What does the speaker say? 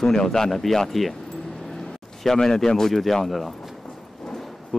枢纽站的 BRT，下面的店铺就这样子了。